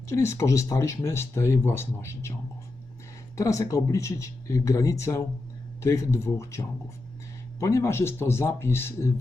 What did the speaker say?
Czyli skorzystaliśmy z tej własności ciągów. Teraz jak obliczyć granicę tych dwóch ciągów? Ponieważ jest to zapis